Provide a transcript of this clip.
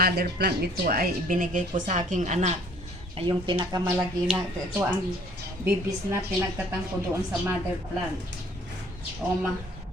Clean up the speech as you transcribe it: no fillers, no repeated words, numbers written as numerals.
Mother plant nito ay ibinigay ko sa aking anak. Ay yung pinakamalaki na. Ito ang bibis na pinagkatang ko doon sa mother plant. O ma.